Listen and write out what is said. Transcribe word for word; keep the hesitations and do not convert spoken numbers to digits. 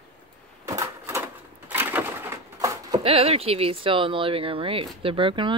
That other T V is still in the living room, right? The broken one?